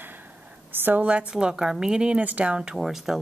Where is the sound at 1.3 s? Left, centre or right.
Centre.